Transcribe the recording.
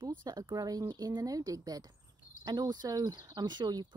That are growing in the NoDig bed. And also, I'm sure you've